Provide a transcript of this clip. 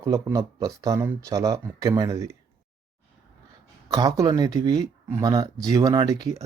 కాకులకున్న ప్రస్థానం చాలా ముఖ్యమైనది. కాకులు అనేటివి మన జీవనాడికి.